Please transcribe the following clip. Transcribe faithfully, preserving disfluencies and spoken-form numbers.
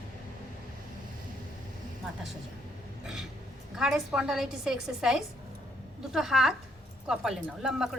মাথা সোজা। ঘাড়ে স্পন্ডালাইটিসের এক্সারসাইজ। দুটো হাত কপালে নাও, লম্বা করে।